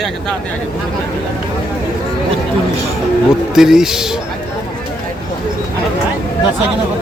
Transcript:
32।